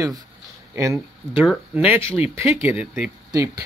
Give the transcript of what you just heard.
And they're naturally picketed. They